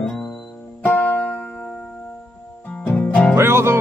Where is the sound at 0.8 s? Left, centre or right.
Left.